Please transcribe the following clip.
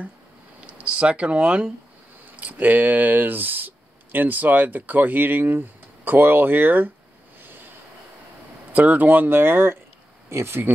Second one is inside the heating coil here. Third one there, if you can